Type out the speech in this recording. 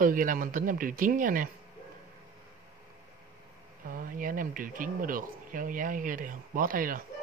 Kia là mình tính 5,9 triệu nha anh em. Đó, giá 5,9 triệu mới được, chứ giá kia thì bó tay rồi.